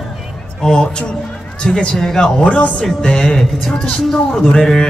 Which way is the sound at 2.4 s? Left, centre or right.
Left.